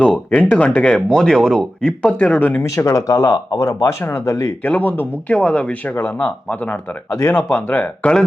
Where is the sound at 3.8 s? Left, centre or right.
Left.